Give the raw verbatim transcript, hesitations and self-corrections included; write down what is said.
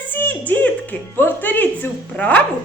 Всі дітки, повторіть цю вправу.